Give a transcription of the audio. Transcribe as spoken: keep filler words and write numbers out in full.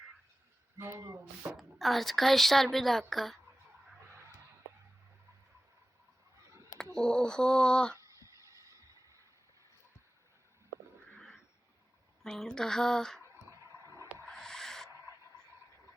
Ne oldu oğlum? Arkadaşlar bir dakika. Oho. Ben daha.